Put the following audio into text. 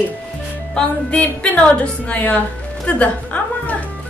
པང་གདན་དཔེ་ནའོ་འགྲོ་སོང་ང་ཡ། ལྟ་ད་ཨ་མ།